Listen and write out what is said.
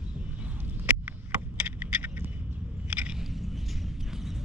(no speech)